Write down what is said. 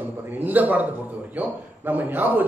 வந்து பார்த்தீங்கன்னா இந்த பாடத்தை பொறுத்த வரைக்கும் நம்ம ஞாபகம்.